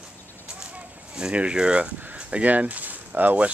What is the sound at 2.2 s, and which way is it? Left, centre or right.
Speech, right.